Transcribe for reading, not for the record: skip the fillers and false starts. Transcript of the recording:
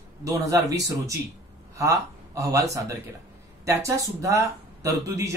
2020 रोजी हा अहवाल सादर केला. त्याच्या सुद्धा तरतुदी.